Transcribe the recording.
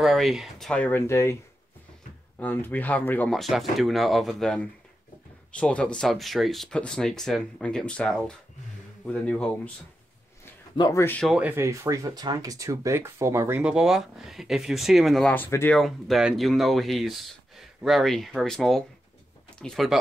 Very tiring day, and we haven't really got much left to do now other than sort out the substrates, put the snakes in, and get them settled with their new homes. Not really sure if a 3-foot tank is too big for my rainbow boa. If you see him in the last video, then you'll know he's very, very small. He's probably about